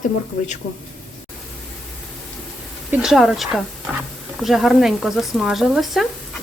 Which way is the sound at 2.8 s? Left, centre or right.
Centre.